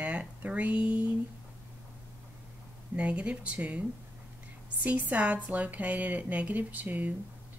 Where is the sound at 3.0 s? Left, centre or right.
Centre.